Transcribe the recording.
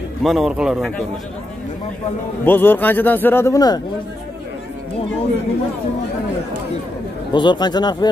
Mana orqalaridan ko'rinishi. Bozor qanchadan so'radi buni? Bozor qancha narx berdi?